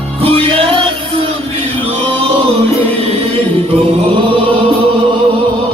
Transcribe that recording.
Cu El sunt biruitor.